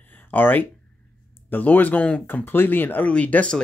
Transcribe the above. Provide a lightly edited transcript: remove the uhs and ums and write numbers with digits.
All right. The Lord's going to completely and utterly desolate.